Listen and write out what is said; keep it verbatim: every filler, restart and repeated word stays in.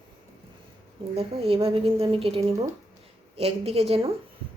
দেখো, এইভাবে কিন্তু আমি কেটে নিব, একদিকে যেন।